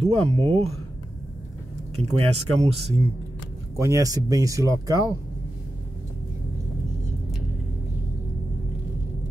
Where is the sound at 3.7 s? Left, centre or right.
Centre.